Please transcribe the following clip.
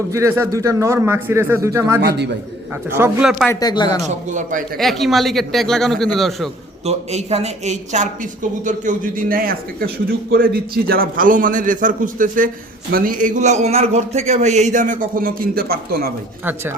সবজি রেসার দুইটা নর, মাক্সি রেসার দুইটা মাদি। মাদি ভাই। আচ্ছা, সবগুলার পায়ে ট্যাগ লাগানো। সবগুলোর পায়ে tag। একই মালিকের ট্যাগ লাগানো কিন্তু দর্শক। তো এইখানে এই 4 পিস কবুতর কেউ যদি নেয়, আজকে একটা সুযোগ করে দিচ্ছি, যারা ভালো মানের রেসার খুঁজতেছে, মানে এগুলা ওনার ঘর থেকে ভাই এই দামে কখনো কিনতে পারতো না ভাই। আচ্ছা।